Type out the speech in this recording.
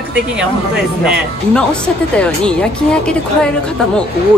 的には本当ですね。今おっしゃってたように夜勤明けで来られる方も多。